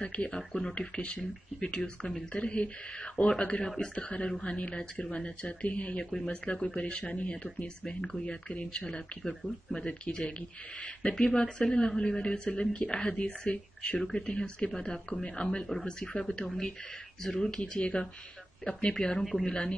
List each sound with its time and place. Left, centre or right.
0.0 s speech: left
3.6 s speech: centre
3.9 s speech: left
6.0 s speech: left
8.8 s speech: centre
11.0 s speech: centre
16.2 s speech: centre